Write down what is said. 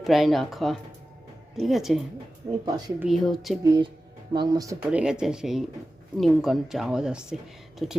প্রায় না খাওয়া, ঠিক আছে। ওই পাশে বিয়ে হচ্ছে, বিয়ের মাঘ মাস তো পড়ে গেছে, সেই নিয়মকানুন আওয়াজ আসছে। তো ঠিক।